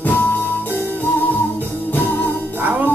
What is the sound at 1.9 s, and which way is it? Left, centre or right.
Music, left.